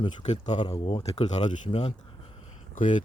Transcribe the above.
좋겠다라고 댓글 달아주시면 그에